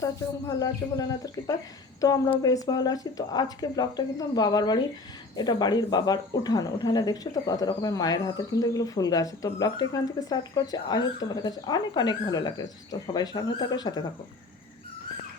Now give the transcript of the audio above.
আছো এবং ভালো আছো ভোলানাথের কৃপায়। তো আমরাও বেশ ভালো আছি। তো আজকে ব্লগটা কিন্তু বাবার বাড়ির, এটা বাড়ির বাবার উঠানে দেখছো তো কত রকমের মায়ের হাতের কিন্তু এগুলো ফুল গাছ। তো ব্লগটা এখান থেকে স্টার্ট করছে। I hope তোমাদের কাছে অনেক অনেক ভালো লাগে। তো সবাই সঙ্গে থাকো, সাথে থাকো।